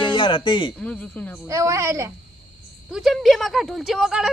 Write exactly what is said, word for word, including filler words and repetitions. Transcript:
યાર હતી. હું જૂઠું ના બોલું. એ ઓય લે, તું ચમ બે મકા ઢોલચી વગાડે?